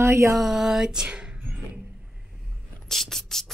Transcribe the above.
Стоять.